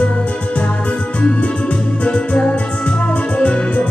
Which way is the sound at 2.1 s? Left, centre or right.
Left.